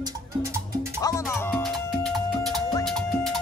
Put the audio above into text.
¡Vámonos!